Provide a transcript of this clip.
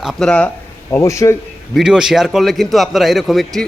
আপনারা অবশ্যই video share করলে কিন্তু আপনারা এরকম একটি।